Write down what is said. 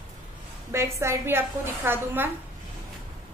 Back side भी आपको दिखा दूं मैं।